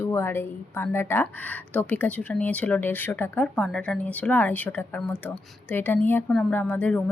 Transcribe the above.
আর এই পান্ডাটা। তো পিকাচুটা নিয়েছিল 150 টাকার, পান্ডাটা নিয়েছিল 250 টাকার মতো। তো এটা নিয়ে এখন আমরা আমাদের রুমে।